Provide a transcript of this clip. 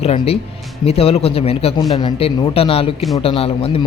రండి, మిగతా వాళ్ళు కొంచెం వెనకకుండా అంటే 104కి 104 మంది.